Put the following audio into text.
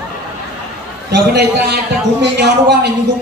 Rồi bên đây ta cũng miên nho nó qua này như cũng.